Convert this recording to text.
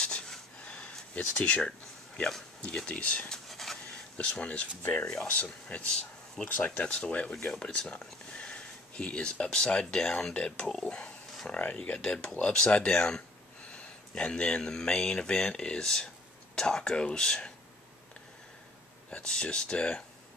It's a t-shirt. Yep, you get these. This one is very awesome. It's looks like that's the way it would go, but it's not. He is upside down Deadpool. Alright, you got Deadpool upside down. And then the main event is tacos. That's just